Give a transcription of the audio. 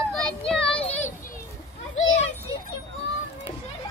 Поднялись!